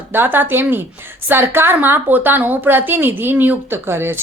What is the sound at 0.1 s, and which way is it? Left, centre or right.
A woman's voice, right.